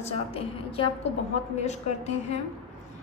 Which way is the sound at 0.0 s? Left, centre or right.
Left.